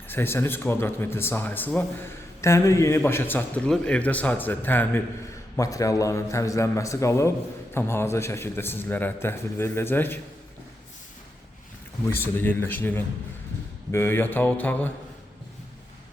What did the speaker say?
83 kvadrat metr sahəsi var. Təmir yeni başa çatdırılıb. Evdə sadəcə təmir materiallarının təmizlənməsi qalıb. Tam hazır şəkildə sizlərə təhvil veriləcək. Bu hissədə yerləşir evin böyük yataq otağı.